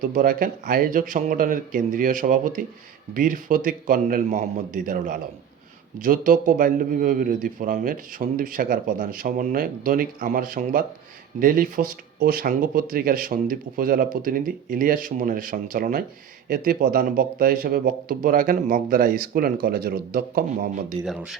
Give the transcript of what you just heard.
বক্তব্য রাখেন আয়োজক সংগঠনের কেন্দ্রীয় সভাপতি বীর প্রতীক কর্নেল মোহাম্মদ দিদারুল আলম, যৌতুক ও বাল্যবিবাহ বিরোধী ফোরামের সন্দ্বীপ শাখার প্রধান সমন্বয়ক দৈনিক আমার সংবাদ, ডেইলি পোস্ট ও সাঙ্গ পত্রিকার সন্দ্বীপ উপজেলা প্রতিনিধি ইলিয়াস সুমনের সঞ্চালনায় এতে প্রধান বক্তা হিসেবে বক্তব্য রাখেন মগধরা স্কুল অ্যান্ড কলেজের অধ্যক্ষ মোহাম্মদ দিদার হোসেন।